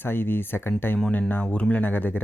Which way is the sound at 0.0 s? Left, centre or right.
Left.